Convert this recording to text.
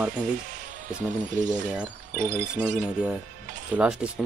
मारते हैं भाई, इसमें भी निकल ही जाएगा यार। ओ भाई इसमें भी नहीं दिया है। तो लास्ट स्पिन।